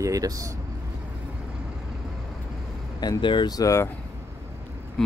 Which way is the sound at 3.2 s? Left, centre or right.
Left.